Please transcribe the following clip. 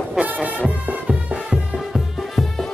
(no speech)